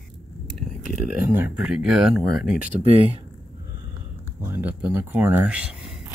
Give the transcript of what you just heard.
Get it in there pretty good where it needs to be. Lined up in the corners.